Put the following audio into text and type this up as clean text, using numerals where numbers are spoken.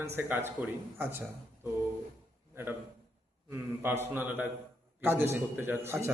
কাজ করি। আচ্ছা। তো একটা পার্সোনাল একটা কাজে বিজনেস করতে যাচ্ছি। আচ্ছা।